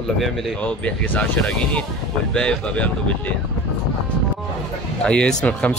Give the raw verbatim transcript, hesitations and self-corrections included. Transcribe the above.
ولا بيعمل إيه؟ هو بيحجز عشرة جنيه والباقي يبقى بياخده بالليل. اي اسم بخمسة.